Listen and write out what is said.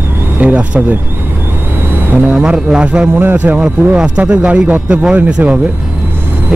এই রাস্তাতে। মানে আমার লাস্টবার মনে আছে, আমার পুরো রাস্তাতে গাড়ি গর্তে পড়েনি সেভাবে।